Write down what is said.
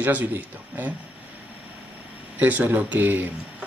Y listo, ¿eh? Eso es lo que.